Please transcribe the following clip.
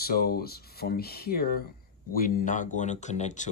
So from here, we're not going to connect to